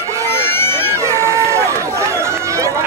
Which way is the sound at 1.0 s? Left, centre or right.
Right.